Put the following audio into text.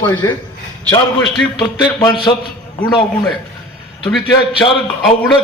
पाहिजे. चार गोष्टी प्रत्येक माणसात गुण अवगुण आहेत. तुम्ही त्या चार अवगुण.